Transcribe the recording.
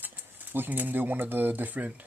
Looking into one of the different